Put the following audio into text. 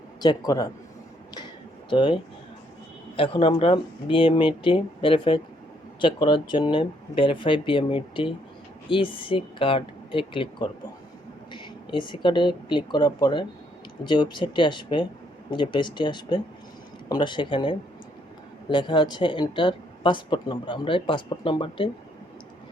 Check করা। তো এখন আমরা BMET verify check করার জন্য verify BMET EC card এ ক্লিক করব। ইসি কার্ডে ক্লিক করার পরে যে ওয়েবসাইটটি আসবে, যে পেজটি আসবে, আমরা সেখানে লেখা আছে enter passport number. আমরা এই পাসপোর্ট নাম্বারটি